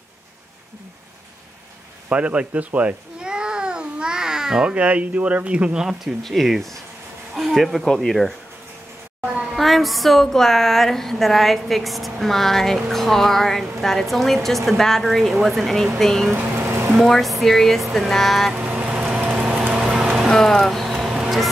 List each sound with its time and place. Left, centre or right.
2.0 s a child's voice: right
6.2 s a woman's voice: centre
9.2 s a sound: centre
9.5 s a woman's voice: centre
16.3 s vehicle: right
16.9 s a woman's voice: centre
18.5 s vehicle: right
20.2 s speech: centre
20.9 s vehicle: centre